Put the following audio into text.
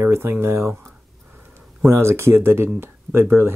Everything now. When I was a kid, they barely